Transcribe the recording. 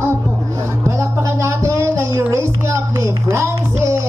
Opo. Palakpakan natin ang You Raise Me Up ni Francis!